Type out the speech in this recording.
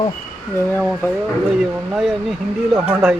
ఏమేమి ఉంటాయో ఇవి ఉన్నాయి, అన్నీ హిందీలో ఉన్నాయి.